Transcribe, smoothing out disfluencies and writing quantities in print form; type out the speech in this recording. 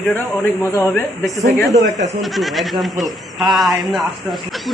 ভিডিওটা অনেক মজা হবে, দেখতে থাকেন। সন্তু একটা সন্তু এক্সাম্পল। হ্যাঁ, এমনি আস্তে আস্তে।